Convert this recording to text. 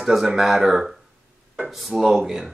Doesn't Matter slogan.